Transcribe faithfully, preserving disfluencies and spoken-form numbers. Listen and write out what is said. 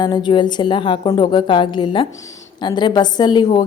ನಾನು ಜ್ಯುವೆಲ್ಸ್ ಎಲ್ಲ ಹಾಕೊಂಡು ಹೋಗೋಕ್ಕಾಗಲಿಲ್ಲ. ಅಂದರೆ ಬಸ್ಸಲ್ಲಿ ಹೋಗಿ.